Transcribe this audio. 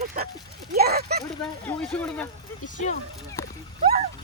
Issue.